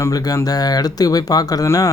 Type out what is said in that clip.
நம்மளுக்கு அந்த இடத்துக்கு போய் பார்க்குறதுனா.